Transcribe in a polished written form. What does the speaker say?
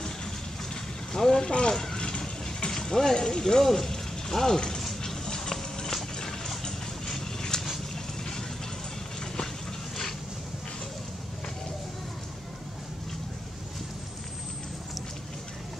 เอาเลย เอาเลย โยม เอา